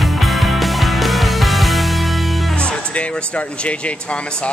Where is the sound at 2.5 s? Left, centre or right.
Centre.